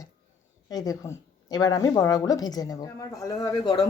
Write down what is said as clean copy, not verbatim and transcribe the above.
এই দেখুন, এবার আমি বড়াগুলো ভেজে নেব। আমার ভালোভাবে গরম।